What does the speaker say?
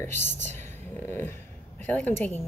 First, I feel like I'm taking